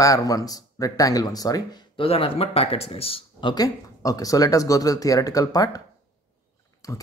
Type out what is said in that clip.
Ones, rectangle ones, sorry. Those are nothing but packets, guys. Okay, so let us go through the theoretical part. Okay.